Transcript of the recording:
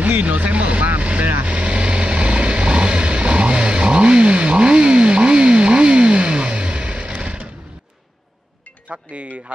Nghìn nó sẽ mở van. Đây này. Chắc đi.